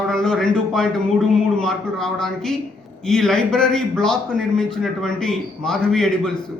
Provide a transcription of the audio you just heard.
రావడంలో 2.33 మార్కులు రావడానికి ఈ లైబ్రరీ బ్లాక్ నిర్మించినటువంటి మాధవి ఎడిబుల్స్.